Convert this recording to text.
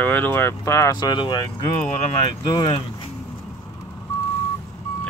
Where do I pass? Where do I go? What am I doing?